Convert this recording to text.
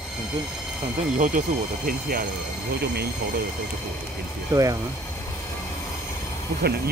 反正以后就是我的天下了，以后就没一头热的时候就是我的天下。对啊，不可能。